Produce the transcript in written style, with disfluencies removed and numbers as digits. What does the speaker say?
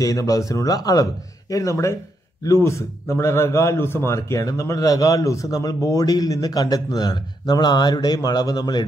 ചെയ്യുന്ന ബ്ലൗസിനുള്ള അളവ്. ഇനി നമ്മുടെ ലൂസ്, നമ്മുടെ റഗാൾ ലൂസ് മാർക്ക് ചെയ്യാണ്. നമ്മുടെ റഗാൾ ലൂസ് നമ്മൾ ബോഡിയിൽ നിന്ന് കണ്ടെത്തുന്നതാണ്. നമ്മൾ ആരുടെയും അളവ് നമ്മൾ